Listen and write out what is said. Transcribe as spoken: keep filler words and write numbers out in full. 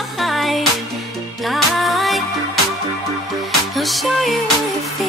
I, I, I'll show you what it feels.